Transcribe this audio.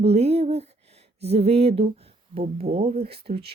З виду бобових стручків.